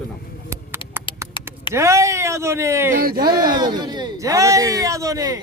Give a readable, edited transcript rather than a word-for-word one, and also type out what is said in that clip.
Jai Adoni, Jai Adoni.